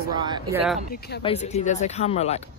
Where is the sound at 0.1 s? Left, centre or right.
Centre.